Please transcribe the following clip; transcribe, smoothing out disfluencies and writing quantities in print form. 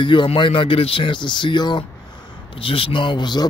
You, I might not get a chance to see y'all, but just know I was up.